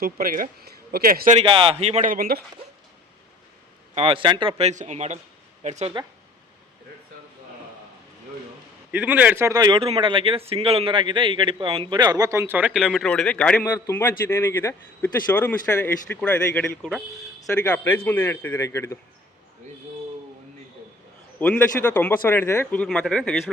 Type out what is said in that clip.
Super ಆಗಿದೆ. Okay sir, ಈಗ ಈ ಮಾಡಲ್ ಬಂದು ಸ್ಯಾಂಟ್ರೋ ಪ್ರೈಸ್ ಮಾಡಲ್ 2000? 2007. ಇದು ಮುಂದೆ 2007 ಮಾಡಲ್ ಆಗಿದೆ. ಸಿಂಗಲ್ ಓನರ್ ಆಗಿದೆ. ಈ ಗಾಡಿ ಒಂದು ಬರೀ 61,000 ಕಿಲೋಮೀಟರ್ ಓಡಿದೆ. ಗಾಡಿ ಮಾತ್ರ ತುಂಬ ಚೆನ್ನಾಗಿದೆ. With showroom history ಕೂಡ ಇದೆ ಈ ಗಾಡೀಲಿ ಕೂಡ. ಸರ್, ಈಗ ಪ್ರೈಸ್ ಬಂದು ಏನು ಹೇಳ್ತಿದ್ದೀರಾ ಈ ಗಾಡಿದು? ಪ್ರೈಸು 190. 1,90,000 ಹೇಳ್ತಿದ್ದಾರೆ. ಕೂತ್ಕೊಂಡು ಮಾತಾಡಿದ್ರೆ ನೆಗೋಷಿಯಬಲ್.